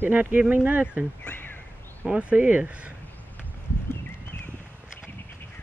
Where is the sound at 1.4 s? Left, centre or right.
Left.